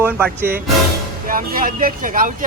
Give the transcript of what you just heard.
कोण पाटचे? ते आमचे अध्यक्ष, गावचे.